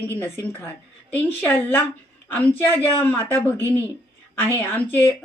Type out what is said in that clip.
नसीम खान. तर इन्शाअल्लाह आमच्या ज्या माता भगिनी आहे, आमचे.